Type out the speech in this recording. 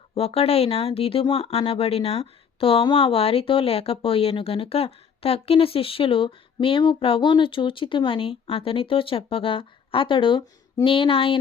ఒకడైన దిదుమ అనబడిన తోమా వారితో లేకపోయెను గనుక తక్కిన శిష్యులు మేము ప్రభువును చూచితిమని అతనితో చెప్పగా, అతడు నేనాయన.